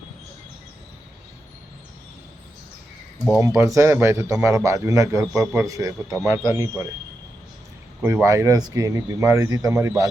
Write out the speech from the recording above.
Bomb પડશે ને ભાઈ, તો તમારા બાજુના ઘર પર પડશે, તો તમારે ત્યાં નહીં પડે. કોઈ વાયરસ કે એની બીમારીથી તમારી બાજુ.